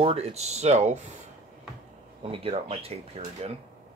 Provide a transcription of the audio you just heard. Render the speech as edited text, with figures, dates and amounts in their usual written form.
Board itself, let me get out my tape here again.